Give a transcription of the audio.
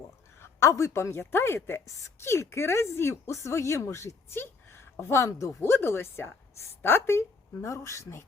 А ви пам'ятаєте, скільки разів у своєму житті вам доводилося стати на рушник?